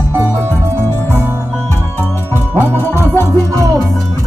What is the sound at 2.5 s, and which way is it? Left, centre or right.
Music, right.